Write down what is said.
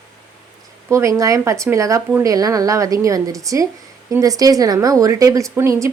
இப்போது வெங்காயம், பச்சை மிளகாய், பூண்டு எல்லாம் நல்லா வதங்கி வந்துருச்சு. இந்த ஸ்டேஜில் நம்ம 1 டேபிள் ஸ்பூன் இஞ்சி